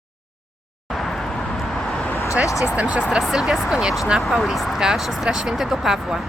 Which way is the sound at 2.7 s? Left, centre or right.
Right.